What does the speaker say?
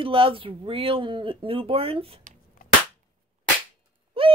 Loves real newborns.